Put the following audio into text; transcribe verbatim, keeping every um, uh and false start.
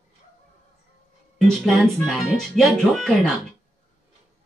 Plans manage या drop करना।